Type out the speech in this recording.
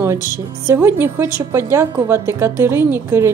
Ночі. Сьогодні хочу подякувати Катерині.